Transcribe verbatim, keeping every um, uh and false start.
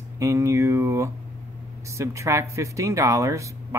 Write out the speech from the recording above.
and you subtract fifteen dollars.